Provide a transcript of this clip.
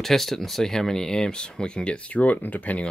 Test it and see how many amps we can get through it, and depending